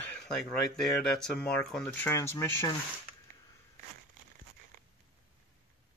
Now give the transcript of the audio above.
Like right there, that's a mark on the transmission.